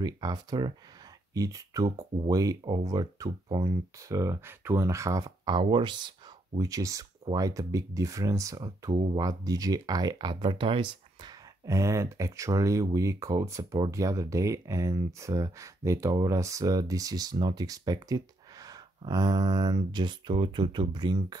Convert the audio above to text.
After, it took way over 2.5 hours, which is quite a big difference to what DJI advertised. And actually we called support the other day and they told us this is not expected, and just to bring